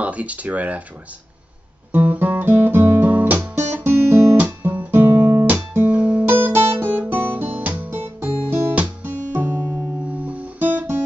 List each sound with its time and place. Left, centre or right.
0.0 s speech: right
1.9 s guitar: right
3.1 s guitar: right
3.5 s guitar: right
5.1 s guitar: right
5.5 s music: right
6.2 s music: right
6.7 s guitar: right
8.7 s music: right
10.2 s guitar: right
10.7 s guitar: right